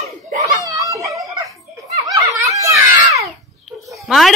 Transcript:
மாடு.